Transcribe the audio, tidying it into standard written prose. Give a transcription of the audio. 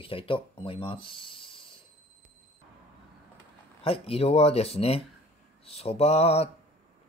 いきたいと思います。はい、色はですね、そば。